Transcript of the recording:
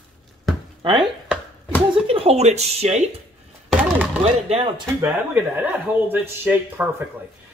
All right? Because it can hold its shape. I didn't wet it down too bad. Look at that. That holds its shape perfectly.